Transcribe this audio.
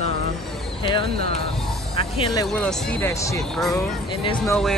Hell no. I can't let Willow see that shit, bro. And there's no way.